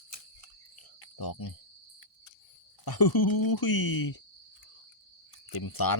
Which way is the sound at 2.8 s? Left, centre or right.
Left.